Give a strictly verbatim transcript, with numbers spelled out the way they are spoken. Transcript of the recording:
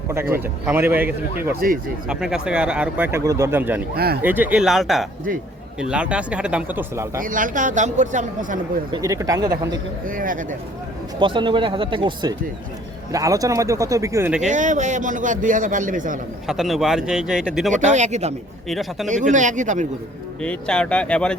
টাকা বেচে খামারি ভাইয়ের কাছে বিক্রি করছে। জি, জি, জি। আপনার কাছ থেকে আর আর কয়েকটা গরুর দরদাম জানি। হ্যাঁ। এই যে এই লালটা, জি, এই লালটা আজকে হাটে দাম কত উঠছে লালটা? এই লালটা দাম করছে আপনার পঁচানব্বই হাজার। এটা একটু টানতে দেখান দেখি। এই এক হাজার। পঁচানব্বই হাজার টাকা উঠছে। জি জি। এটা আলোচনার মাধ্যমে কত বিক্রি হচ্ছে এটাকে? এ ভাই, মনে কর দুই হাজার বাড়লে বেচা হলাম। সাতানব্বই। আর যে যে এটা দুই নম্বরটা এটাও একই দামে। এটা সাতানব্বই। এগুলো একই দামের গরু। এই চারটা এভারেজ।